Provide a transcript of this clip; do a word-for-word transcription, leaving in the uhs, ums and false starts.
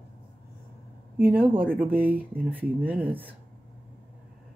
You know what it'll be in a few minutes.